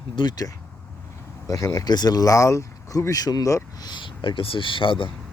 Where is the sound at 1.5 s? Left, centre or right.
Left.